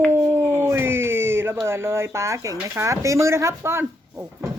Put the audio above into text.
ยระเบิดเลยป้าเก่งไหมครับ ตีมือนะครับก้อนโอ้